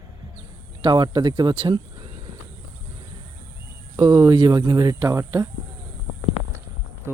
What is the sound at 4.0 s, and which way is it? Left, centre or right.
Speech, right.